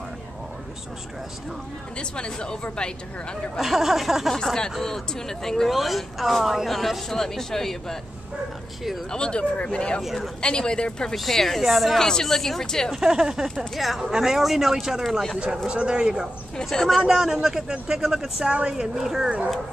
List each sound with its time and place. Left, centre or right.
2.0 s speech: centre
3.5 s speech: centre
4.3 s speech: centre
5.7 s speech: centre
9.1 s speech: centre
11.1 s speech: centre
12.9 s speech: centre
15.5 s speech: centre
16.7 s speech: centre
17.1 s speech: centre